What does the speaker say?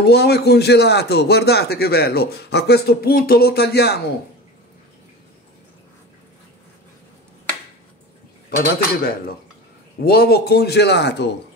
L'uovo è congelato, guardate che bello. A questo punto lo tagliamo. Guardate che bello. Uovo congelato.